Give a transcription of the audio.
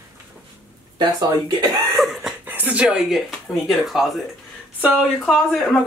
That's all you get. This is all you get. I mean, you get a closet. So your closet, I'm not